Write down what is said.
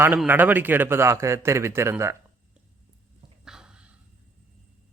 நானும் நடவடிக்கை எடுப்பதாக தெரிவித்திருந்தார்.